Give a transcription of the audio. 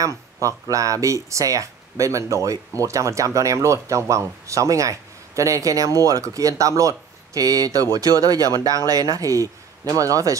Hoặc là bị xè, bên mình đổi 100% cho anh em luôn trong vòng 60 ngày. Cho nên khi anh em mua là cực kỳ yên tâm luôn. Thì từ buổi trưa tới bây giờ mình đang lên á, thì nếu mà nói về.